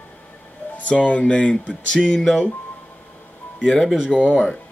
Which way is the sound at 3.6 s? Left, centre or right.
Centre.